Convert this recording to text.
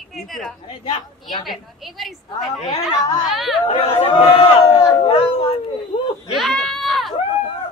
इधर आ। ये पहनो एक बार, इसको पहना।